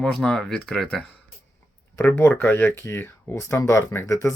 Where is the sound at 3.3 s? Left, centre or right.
Left.